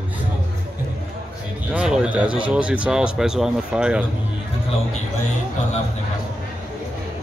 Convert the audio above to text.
Ja, Leute, also so sieht's aus bei so einer Feier. มีทั้งคาราโอเกะไว้ต้อนรับนะครับ